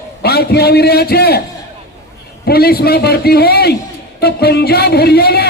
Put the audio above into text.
બહારથી આવી રહ્યા છે. પોલીસમાં ભરતી હોય તો પંજાબ, હરિયાણા.